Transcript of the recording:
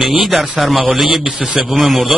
در سرمقاله 23 مرداد.